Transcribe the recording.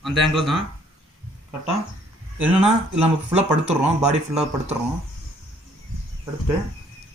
அந்த ஆங்கிள் தான் கரெக்டாக. என்னென்னா இதில் நம்ம ஃபுல்லாக படுத்துடுறோம், பாடி ஃபுல்லாக படுத்துடுறோம். படுத்துட்டு.